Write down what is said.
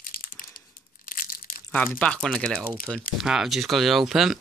I'll be back when I get it open. Right, I've just got it open.